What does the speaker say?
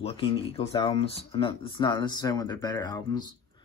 Looking Eagles albums. It's not necessarily one of their better albums.